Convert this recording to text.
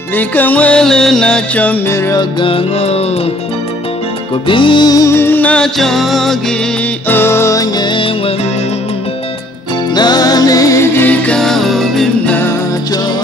Dịka nwele na-achọ mmiri ọ ga-aṅụ, ka obi m na-achọ gị, onye nwe m. Naanị gị ka obi m na-achọ.